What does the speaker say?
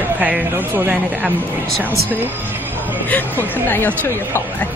整排人都坐在那个按摩椅上，所以我的男友就也跑来。